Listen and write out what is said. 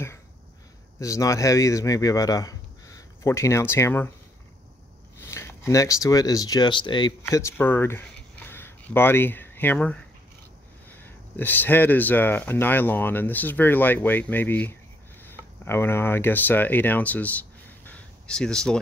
This is not heavy. This may be about a 14-ounce hammer. Next to it is just a Pittsburgh body hammer. This head is a nylon, and this is very lightweight, maybe, I don't know, I guess 8 ounces. You see this little